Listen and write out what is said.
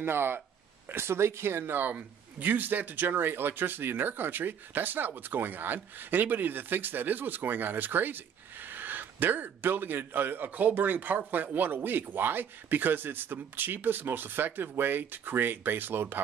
So they can use that to generate electricity in their country. That's not what's going on. Anybody that thinks that is what's going on is crazy. They're building a coal-burning power plant one a week. Why? Because it's the cheapest, most effective way to create baseload power.